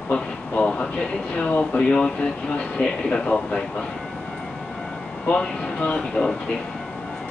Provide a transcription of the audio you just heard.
本日も阪急電車をご利用いただきましてありがとうございます。この電車は御堂行きです。